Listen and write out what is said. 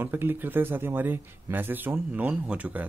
पे क्लिक करते साथ ही हमारी message tone non हो चुका है।